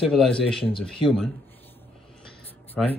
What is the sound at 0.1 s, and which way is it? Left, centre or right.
Speech, centre.